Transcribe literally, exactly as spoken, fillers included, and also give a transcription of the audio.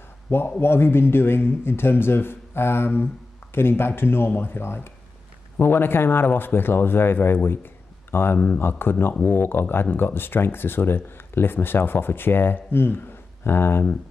What, what have you been doing in terms of um, getting back to normal, if you like? Well, when I came out of hospital, I was very, very weak. Um, I could not walk. I hadn't got the strength to sort of lift myself off a chair. Mm. Um,